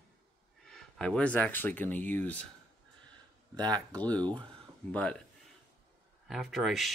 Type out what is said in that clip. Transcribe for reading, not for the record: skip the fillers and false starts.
I was actually going to use that glue, but after I